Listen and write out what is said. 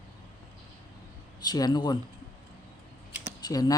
เฉือนทุกคน เฉือนนะ